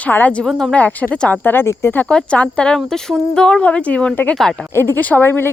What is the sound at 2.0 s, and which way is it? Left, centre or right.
Speech, centre.